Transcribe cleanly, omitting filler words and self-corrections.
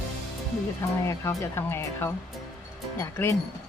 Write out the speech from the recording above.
ดูจะทำไงกับเขาจะทำไงกับเขา อยากเล่น